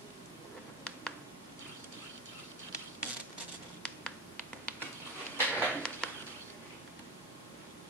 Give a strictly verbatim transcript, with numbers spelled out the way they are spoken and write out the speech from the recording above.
(no speech)